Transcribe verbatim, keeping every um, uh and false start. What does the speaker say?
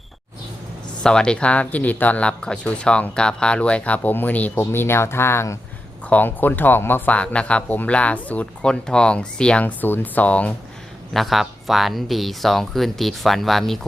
สวัสดีครับยินดีต้อนรับเข้าสู่ช่องกาพารวยครับผมมื้อนี้ผมมีแนวทางของคนทองมาฝากนะครับผมล่าสุดคนทองเสียงศูนย์สองนะครับฝันดีสองคืนติดฝันว่ามี